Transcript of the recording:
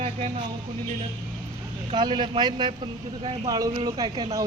काय काय नाव कोणी लिहिलं का लिहिलं माहीत नाही, पण तिथं काय बाळू बिळू काय काय नाव.